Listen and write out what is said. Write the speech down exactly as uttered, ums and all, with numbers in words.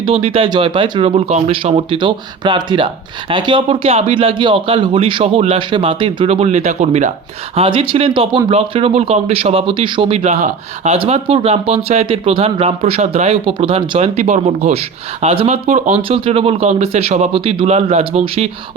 প্রতিদ্বন্দ্বিতায় জয় পায় তৃণমূল কংগ্রেস সমর্থিত প্রার্থীরা। একে অপরকে আবির লাগিয়ে অকাল হোলি সহ উল্লাসে মাতেন তৃণমূল নেতাকর্মীরা। হাজির ছিলেন তপন ব্লক তৃণমূল কংগ্রেস সভাপতি সমীর রাহা, আজমাতপুর গ্রাম পঞ্চায়েতের প্রধান রামপ্রসাদ রায়, উপপ্রধান জয়ন্তী বর্মন ঘোষ, আজমাতপুর অঞ্চল তৃণমূল কংগ্রেসের সভাপতি দুলাল রাজবংশী।